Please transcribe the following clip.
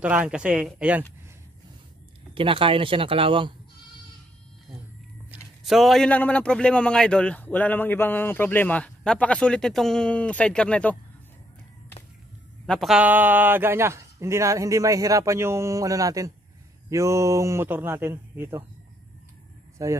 Turahan kasi ayan, kinakain na siya ng kalawang. So ayun lang naman ang problema mga idol, wala namang ibang problema. Napakasulit nitong sidecar na ito. Napakagaan niya, hindi mahihirapan yung ano natin, yung motor natin dito. So ayun.